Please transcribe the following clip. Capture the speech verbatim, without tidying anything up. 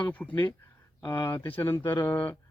फुटणे, अ, त्याच्यानंतर.